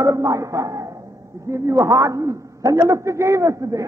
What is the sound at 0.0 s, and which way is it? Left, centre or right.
A man's voice, right.